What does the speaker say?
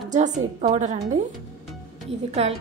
సబ్జా seed powder అండి, ఇది 1/4.